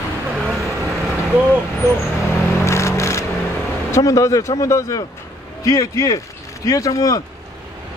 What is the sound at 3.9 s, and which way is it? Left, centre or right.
Speech, left.